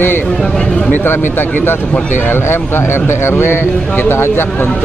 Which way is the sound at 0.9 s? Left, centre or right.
Left.